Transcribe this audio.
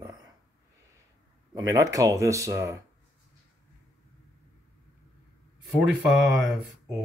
I mean, I'd call this 45 or